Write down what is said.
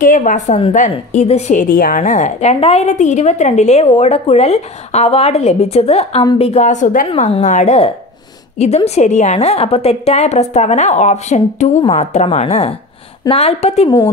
K Vasanthan. ഇത് ശരിയാണ്. 2022 ഓടക്കുഴൽ award ലഭിച്ചത് അംബികാസുതൻ മങ്ങാട്. ഇതും ശരിയാണ്. അപ്പോൾ തെറ്റായ പ്രസ്താവന ഓപ്ഷൻ 2 മാത്രമാണ്. 43.